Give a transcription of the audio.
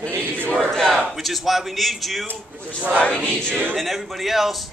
Need to be worked out. Which is why we need you. Which is why we need you. And everybody else.